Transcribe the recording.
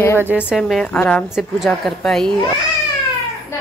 वजह से मैं आराम से पूजा कर पाई।